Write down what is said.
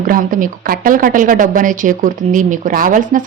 అనుగ్రహంతో మీకు కట్టలు కట్టలుగా డబ్బు అనేది చేకూరుతుంది. మీకు రావాల్సిన